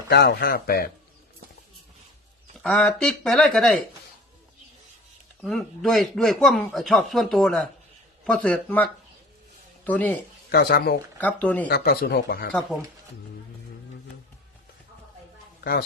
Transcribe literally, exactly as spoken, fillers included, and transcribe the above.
เก้าห้าแปด อ่าติ๊กไปเลยก็ได้ อืมด้วยด้วยความชอบส่วนตัวนะ พอเสือมัก ตัวนี้ เก้าสามหก กับตัวนี้ กับเก้าศูนย์หกป่ะครับ ครับผม เก้า